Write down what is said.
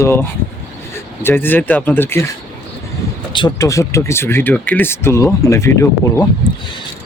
তো যাইতে যাইতে আপনাদেরকে ছোট্ট ছোট্ট কিছু ভিডিও ক্লিপস তুলবো, মানে ভিডিও করব।